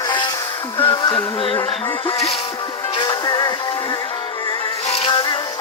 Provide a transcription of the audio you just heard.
Canım yengem.